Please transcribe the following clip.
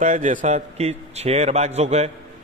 है, जैसा कि 6 एयरबैग्स हो गए।